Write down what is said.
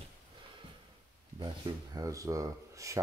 Bathroom has a shower.